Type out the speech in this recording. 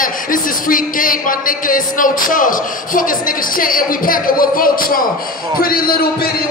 This is free game, my nigga, it's no charge. Fuck us niggas chanting, we pack it with Voltron. Pretty little bitty.